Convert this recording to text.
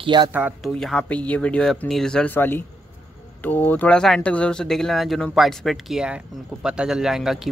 किया था। तो यहाँ पे ये वीडियो है अपनी रिजल्ट्स वाली, तो थोड़ा सा एंड तक ज़रूर से देख लेना। जिन्होंने पार्टिसिपेट किया है उनको पता चल जाएगा कि।